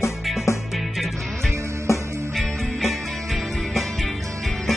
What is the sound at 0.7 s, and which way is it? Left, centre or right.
Music, centre.